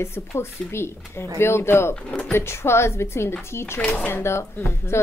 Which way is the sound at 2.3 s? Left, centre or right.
Left.